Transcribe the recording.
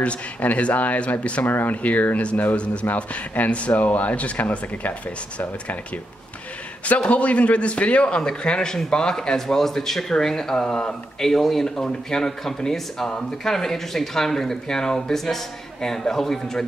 And his eyes might be somewhere around here, and his nose and his mouth. And so it just kind of looks like a cat face, so it's kind of cute. So hopefully you've enjoyed this video on the Krannich and Bach, as well as the Chickering Aeolian-owned piano companies. They're kind of an interesting time during the piano business, and hopefully you've enjoyed.